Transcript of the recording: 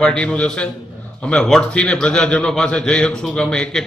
પાર્ટીનું જ હશે. અમે વટથી ને પ્રજાજનો પાસે જઈ શકશું કે અમે એક એક.